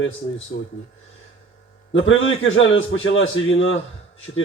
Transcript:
Небесної Сотні. На превеликий жаль, розпочалася війна.